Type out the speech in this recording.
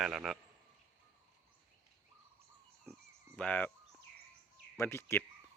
แล้วเนาะ ว่า วันที่ 7